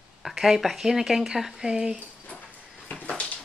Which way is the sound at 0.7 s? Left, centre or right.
Centre.